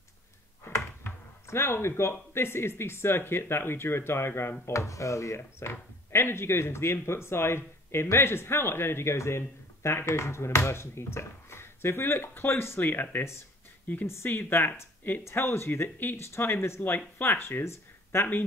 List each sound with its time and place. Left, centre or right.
1.5 s speech: left
4.6 s speech: left
13.2 s speech: left
14.3 s speech: left
15.2 s speech: left